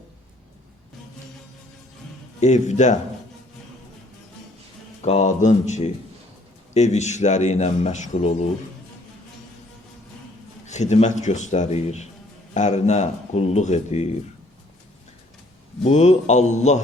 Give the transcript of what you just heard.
Evdə qadın ki, ev işləri ilə məşğul olur, xidmət göstərir, ərinə qulluq edir. Bu, Allah.